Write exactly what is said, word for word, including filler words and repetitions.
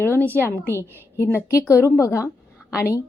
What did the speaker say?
येळवणीची आमटी ही नक्की करून बघा आणि.